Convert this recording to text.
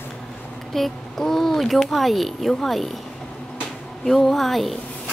그리고 요하이.